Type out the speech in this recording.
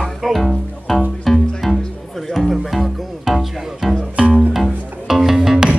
I'm finna make my goons beat you up.